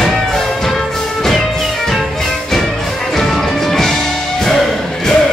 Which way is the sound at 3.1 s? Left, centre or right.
Centre.